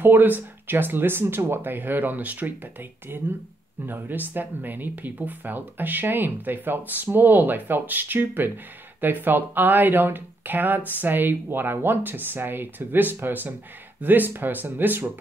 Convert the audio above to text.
Reporters just listened to what they heard on the street, but they didn't notice that many people felt ashamed. They felt small. They felt stupid. They felt, I can't say what I want to say to this person, this person, this reporter.